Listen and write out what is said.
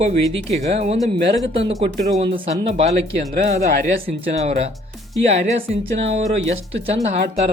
ವೇದಿಕೆಗೆ ಒಂದು ಮೆರಗು ತಂದು ಕೊಟ್ಟಿರೋ ಒಂದು ಸಣ್ಣ ಬಾಲಕಿ ಅಂದ್ರೆ ಅದು ಆರ್ಯ ಸಿಂಚನ ಅವರ. ಈ ಆರ್ಯ ಸಿಂಚನ ಅವರು ಎಷ್ಟು ಚಂದ ಹಾಡ್ತಾರ.